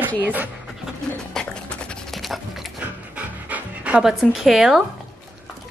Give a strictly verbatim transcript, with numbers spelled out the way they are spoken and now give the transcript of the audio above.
Cheese. How about some kale?